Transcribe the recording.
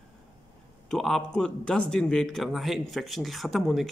तो आपको 10 दिन वेट करना है इन्फेक्शन के ख़त्म होने के।